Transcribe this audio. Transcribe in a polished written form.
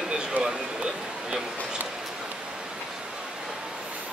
대시가 왔는데 여기 한번 봅시다.